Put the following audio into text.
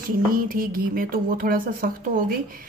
चीनी थी घी में तो वो थोड़ा सा सख्त हो गई।